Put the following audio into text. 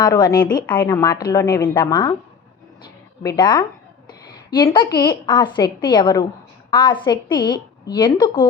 అనేది ఆయన మాటల్లోనే విందామా? బిడ్డా, ఇంతకీ ఆ శక్తి ఎవరు? ఆ శక్తి ఎందుకు?